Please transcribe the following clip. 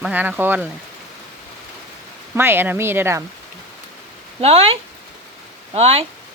มหานครแหละ ไม้อันนั้นมีได้ดำ ลอย ลอย